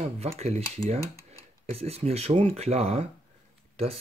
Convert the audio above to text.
Wackelig hier. Es ist mir schon klar, dass